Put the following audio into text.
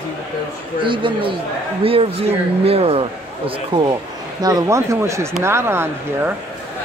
Even the rear view mirror is cool. Now the one thing which is not on here